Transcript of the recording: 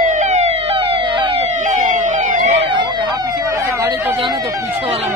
गाड़ी को जाने तो पीछे वाला।